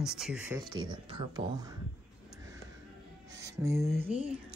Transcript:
It's $2.50, the purple smoothie.